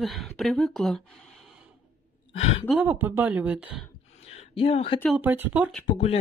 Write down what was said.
Привыкла. Голова побаливает. Я хотела пойти в парке погулять.